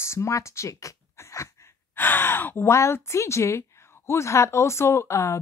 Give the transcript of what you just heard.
Smart chick. While TJ, who had also